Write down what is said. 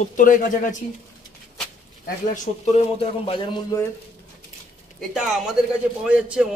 70-এর কাছাকাছি, 1,70,000-এর মতো এখন বাজার মূল্য এর। এটা আমাদের কাছে পাওয়া যাচ্ছে।